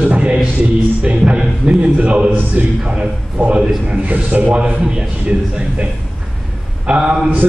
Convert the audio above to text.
Of PhDs being paid millions of dollars to kind of follow this mantra. So why don't we actually do the same thing? So